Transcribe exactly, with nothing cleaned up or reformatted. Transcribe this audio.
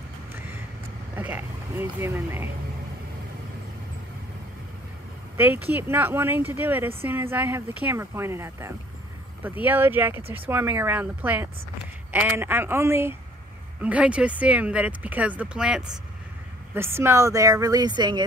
Okay, let me zoom in there. They keep not wanting to do it as soon as I have the camera pointed at them. But the yellow jackets are swarming around the plants, and I'm only, I'm going to assume that it's because the plants, the smell they are releasing